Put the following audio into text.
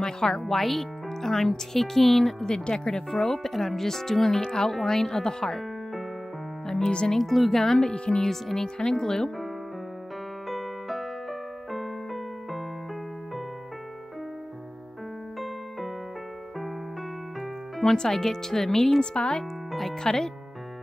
My heart white, I'm taking the decorative rope and I'm just doing the outline of the heart. I'm using a glue gun, but you can use any kind of glue. Once I get to the meeting spot, I cut it.